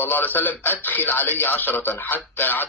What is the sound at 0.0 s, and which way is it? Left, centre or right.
A man's voice, left.